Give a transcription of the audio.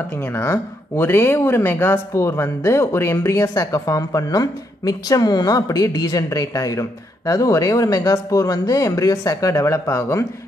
பார்த்தீங்கன்னா ஒரே ஒரு மெகாஸ்போர் வந்து ஒரு எம்ப்ரியோ சாக்கை ஃபார்ம் பண்ணும், மிச்ச மூணும் அப்படியே டீஜென்ரேட் ஆயிரும். அதாவது ஒரே ஒரு மெகாஸ்போர் வந்து எம்ப்ரியோ சாக்காக டெவலப் ஆகும்.